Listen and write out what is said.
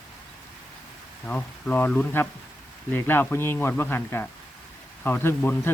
เดี๋ยวรอลุ้นครับ เลขเล่าพ่อใหญ่งวดว่าหันกะ เขาเทิงบนเทิง